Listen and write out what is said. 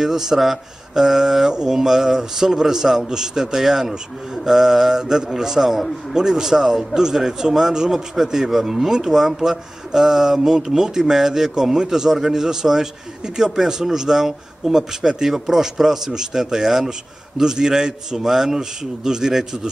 Será uma celebração dos 70 anos da Declaração Universal dos Direitos Humanos, uma perspectiva muito ampla, muito multimédia, com muitas organizações e que eu penso nos dão uma perspectiva para os próximos 70 anos dos direitos humanos, dos direitos dos